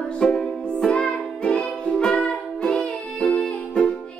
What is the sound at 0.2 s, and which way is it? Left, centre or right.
Music, centre.